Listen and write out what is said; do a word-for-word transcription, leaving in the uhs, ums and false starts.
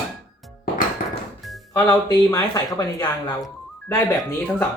พอเราตีไม้ใส่เข้าไปในยางเราได้แบบนี้ทั้งสอง